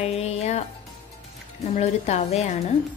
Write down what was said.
പഴയ നമ്മളൊരു തവയാണ്.